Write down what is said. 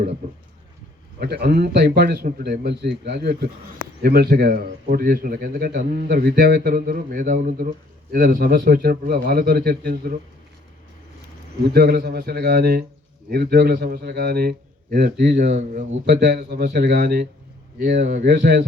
అప్పుడు అంటే అంత ఇంపార్టెన్స్ ఉంటుండే ఎమ్మెల్సీ, గ్రాడ్యుయేట్ ఎమ్మెల్సీగా పోటీ చేసిన వాళ్ళకి. ఎందుకంటే అందరు విద్యావేత్తలు ఉందరు, మేధావులు ఉందరు. ఏదైనా సమస్య వచ్చినప్పుడు వాళ్ళతోనే చర్చించరు. ఉద్యోగుల సమస్యలు కానీ, నిరుద్యోగుల సమస్యలు కానీ, ఏదైనా ఉపాధ్యాయుల సమస్యలు కానీ, ఏ వ్యవసాయం.